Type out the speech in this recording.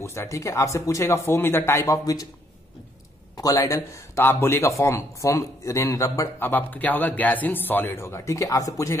पूछता है, ठीक है। आपसे पूछेगा foam is the type of which colloidal, तो आप बोलिएगा फोम इन रबड़। अब आपका क्या होगा, gas in solid होगा, ठीक है। आपसे पूछेगा।